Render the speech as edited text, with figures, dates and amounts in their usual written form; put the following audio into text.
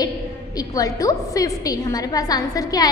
Equal to 15। हमारे पास answer क्या आया?